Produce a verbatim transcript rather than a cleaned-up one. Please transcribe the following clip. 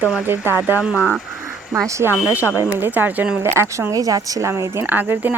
তোমাদের দাদা, মা, মাসি, আমরা সবাই মিলে চারজন মিলে একসঙ্গেই যাচ্ছিলাম এই দিন। আগের দিন।